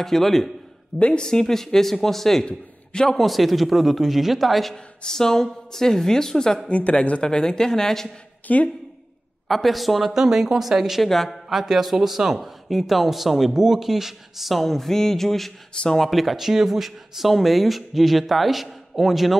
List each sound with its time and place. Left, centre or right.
0.0 s speech: centre
0.9 s speech: left
1.2 s a woman's voice: centre
2.4 s a man's voice: centre
3.1 s a woman's voice: centre
6.7 s a woman's voice: left; by 8.1 s centre
8.5 s speech: left
9.5 s speech: centre
11.1 s speech: centre
11.4 s speech: centre